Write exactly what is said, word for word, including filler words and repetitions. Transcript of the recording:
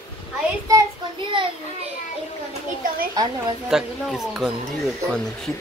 Ahí está escondido el, el conejito, ¿ves? Ah, le va a hacer Está el globo. Escondido el conejito.